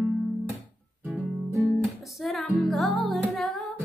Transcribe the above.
I said I'm going up.